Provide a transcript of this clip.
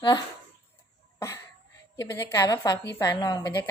เนาะ ไป เก็บบรรยากาศมาฝากพี่ฝากน้องบรรยากาศ